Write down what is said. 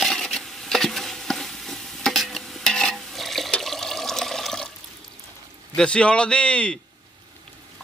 ଦେଶୀ ହଳଦୀ।